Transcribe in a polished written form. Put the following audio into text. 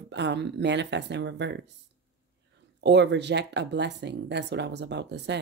Manifest in reverse. Or reject a blessing. That's what I was about to say.